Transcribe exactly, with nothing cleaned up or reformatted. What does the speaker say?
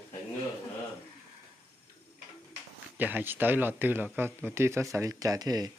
Giờ hai chỉ tới lò tư là có đầu tiên có xử lý trả thế.